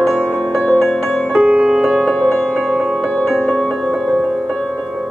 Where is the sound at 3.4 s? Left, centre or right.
Centre.